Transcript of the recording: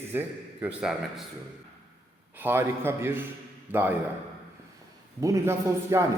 Size göstermek istiyorum. Harika bir daire. Bunu Lafos yani.